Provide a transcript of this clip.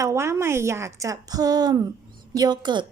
แต่ว่าใหม่อยากจะเพิ่มโยเกิร์ต